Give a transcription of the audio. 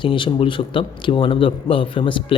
Destination बोलू शकता किंवा one of the famous.